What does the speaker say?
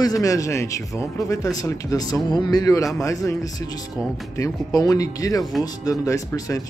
Pois é, minha gente, vamos aproveitar essa liquidação, vamos melhorar mais ainda esse desconto. Tem o cupom Onigiri Avulso dando 10%